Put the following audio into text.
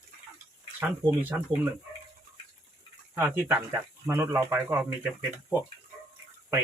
ชั้นภูมิอีกชั้นภูมิหนึ่ง ถ้าที่ต่ำจากมนุษย์เราไปก็มีจะเป็นพวก